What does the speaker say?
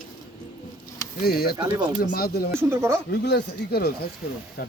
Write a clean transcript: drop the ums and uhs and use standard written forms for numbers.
এই একটা মাছ দিলাম। সুন্দর করো। রুইগুলো ই করো, সাইজ করো।